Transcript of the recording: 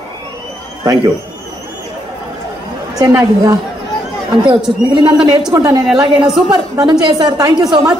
Thank you. ಚೆನ್ನಾಗಿದ್ರಾ అంతే వచ్చు, మిగిలినంత నేర్చుకుంటాను నేను ఎలాగైనా. Super Dhananjaya sir, thank you so much.